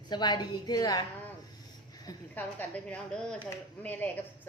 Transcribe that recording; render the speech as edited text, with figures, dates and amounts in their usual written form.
สบายดีอีกเทื่อ กินข้าวนำกันเด้อพี่น้องเด้อแม่แหล่กับ